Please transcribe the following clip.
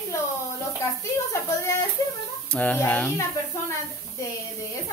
Los castigos, se podría decir, ¿verdad? Ajá. Y ahí la persona de esa